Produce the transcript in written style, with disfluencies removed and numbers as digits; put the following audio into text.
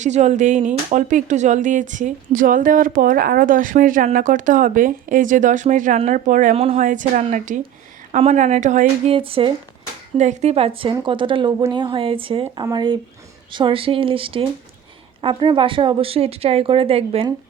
জল দেইনি, অল্প একটু জল দিয়েছি। জল দেওয়ার পর আরও 10 মিনিট রান্না করতে হবে। এই যে 10 মিনিট রান্নার পর এমন হয়েছে রান্নাটি। আমার রান্নাটা হয়ে গিয়েছে, দেখতেই পাচ্ছেন কতটা লোভনীয় হয়েছে আমার এই সরষে ইলিশটি। আপনার বাসায় অবশ্যই এটি ট্রাই করে দেখবেন।